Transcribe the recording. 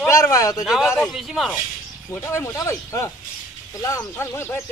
ગારવાયો તો જે ગારે. વેચી મારો. મોટા ભાઈ, મોટા ભાઈ. હા. પેલા અમથાન મોય ભાઈ.